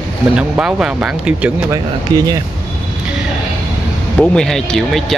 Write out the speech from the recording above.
Mình không báo vào bản tiêu chuẩn như vậy kia nha. 42 triệu mấy trăm.